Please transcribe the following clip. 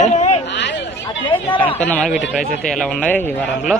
కనుక్కుందాం మరి వీటి ప్రైస్ అయితే ఎలా ఉన్నాయి ఈ వారంలో.